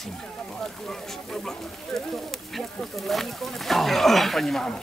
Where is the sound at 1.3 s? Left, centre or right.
Centre.